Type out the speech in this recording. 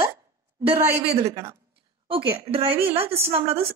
Derive ചെയ്തെടുക്കണം. Okay, derive ചെയ്യില്ല, just നമ്മളത്.